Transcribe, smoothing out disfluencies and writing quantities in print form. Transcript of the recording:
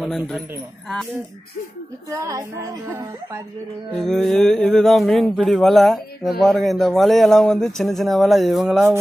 நன்றி. இதுதான் மீன்பிடி வலை. இதை பாருங்க, இந்த வலையெல்லாம் வந்து சின்ன சின்ன வலை. இவங்களாம்.